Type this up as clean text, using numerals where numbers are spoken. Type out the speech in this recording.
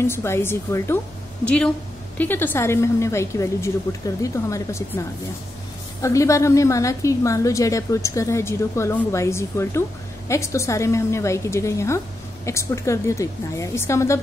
Y is equal to 0। ठीक है, तो सारे में हमने y की value 0 put कर दी तो हमारे पास इतना आ गया। अगली बार हमने माना कि मान लो z approach कर रहा है 0 को along y is equal to x, तो सारे में हमने y की जगह यहाँ x put कर दिया तो इतना आया। इसका मतलब।